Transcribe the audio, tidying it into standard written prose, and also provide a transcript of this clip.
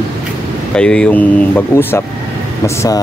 Kayo yung mag-usap, mas